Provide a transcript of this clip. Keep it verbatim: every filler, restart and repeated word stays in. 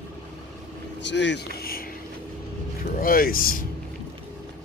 Jesus Christ.